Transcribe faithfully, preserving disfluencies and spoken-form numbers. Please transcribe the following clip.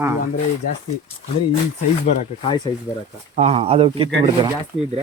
ಅಂದ್ರೆ ಜಾಸ್ತಿ ಅಂದ್ರೆ ಈ ಸೈಜ್ ಬರಕ, ಕಾಯಿ ಸೈಜ್ ಬರಕ. ಹಾಂ ಹಾಂ ಅದು ಕಿತ್ತು ಬಿಡ್ತೀರಾ? ಜಾಸ್ತಿ ಇದ್ರೆ.